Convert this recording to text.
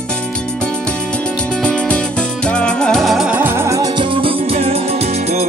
다정해.